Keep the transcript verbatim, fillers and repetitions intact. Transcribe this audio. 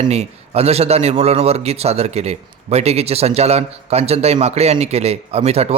यांनी अंधश्रद्धा निर्मूलनावर गीत सादर केले. बैठकीचे संचालन कांचनताई माकडे यांनी केले. अमित हटवार.